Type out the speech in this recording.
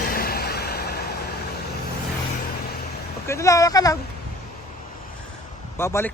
Okay na lang, ka lang. Babalik.